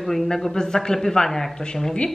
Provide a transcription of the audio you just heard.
innego, bez zaklepywania, jak to się mówi.